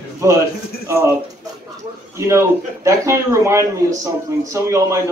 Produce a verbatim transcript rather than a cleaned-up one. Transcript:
But, uh, you know, that kind of reminded me of something. Some of y'all might know.